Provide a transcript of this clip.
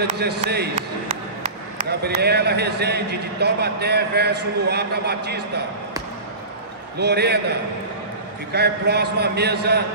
16. Gabriela Rezende, de Taubaté versus Luara Batista. Lorena, ficar próximo à mesa.